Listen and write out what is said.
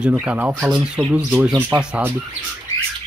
No canal falando sobre os dois ano passado.